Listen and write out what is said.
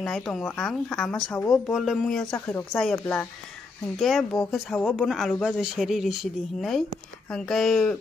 Nai tongo ang ama sao bole muya chakhwi rok chaya bla hinkhe bo khe sao bono alu baja seri risidi hinui hinkhe.